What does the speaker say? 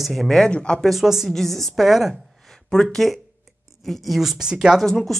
Esse remédio, a pessoa se desespera, porque e os psiquiatras não costumam.